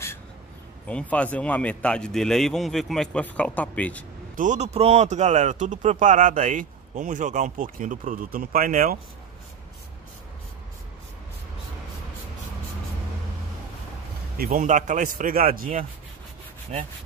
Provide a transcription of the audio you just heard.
Vamos fazer uma metade dele aí, vamos ver como é que vai ficar o tapete. Tudo pronto, galera, tudo preparado aí. Vamos jogar um pouquinho do produto no painel. E vamos dar aquela esfregadinha, né?